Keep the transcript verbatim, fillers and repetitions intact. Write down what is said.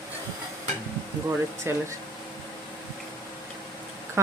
ঘরের ছেলে।